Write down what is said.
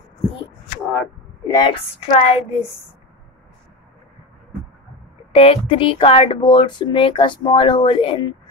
Let's try this. Take 3 cardboards, make a small hole in